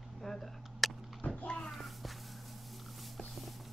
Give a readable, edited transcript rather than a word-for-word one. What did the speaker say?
Raga.